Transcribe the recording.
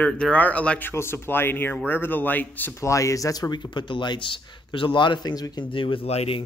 There are electrical supply in here. Wherever the light supply is, that's where we can put the lights. There's a lot of things we can do with lighting.